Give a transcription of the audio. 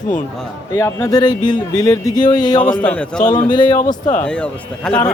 মণ। হ্যাঁ। এই আপনাদের এই বিলের দিকেও এই অবস্থা, চলন বিলে এই অবস্থা, এই অবস্থা। খালি।